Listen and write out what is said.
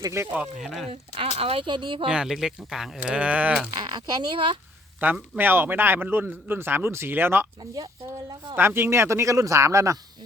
ล็กๆออกเห็นไหม เออเอาไว้แค่นี้พอ เนี่ยเล็กๆกลางๆเออ เอาแค่นี้พอ ตามไม่เอาออกไม่ได้มันรุ่น3รุ่น4แล้วเนาะ มันเยอะเกินแล้วก็ ตามจริงเนี่ยตัวนี้ก็รุ่น3แล้วนะ